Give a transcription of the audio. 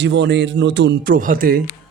জীবনের নতুন প্রভাতে।